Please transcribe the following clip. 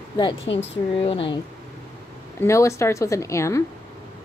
That came through, and Noah starts with an M.